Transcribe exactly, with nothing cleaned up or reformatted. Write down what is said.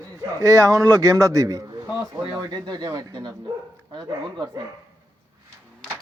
এই এখন হলো গেমটা দিবি। ওই ওইটাই তো ওইটাই মারতেন আপনি, আরে তো ভুল করছেন।